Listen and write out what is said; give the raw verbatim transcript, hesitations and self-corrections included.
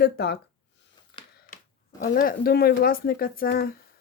Так. Але, думаю, власника це.